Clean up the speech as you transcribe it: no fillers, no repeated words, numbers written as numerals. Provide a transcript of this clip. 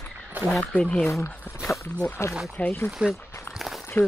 We have been here on a couple more other occasions with two